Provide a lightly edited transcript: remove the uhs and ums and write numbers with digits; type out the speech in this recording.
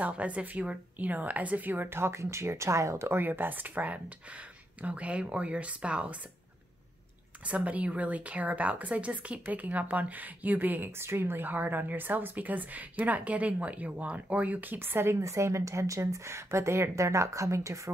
As if you were, you know, as if you were talking to your child or your best friend, okay, or your spouse, somebody you really care about. Because I just keep picking up on you being extremely hard on yourselves because you're not getting what you want, or you keep setting the same intentions, but they're not coming to fruition.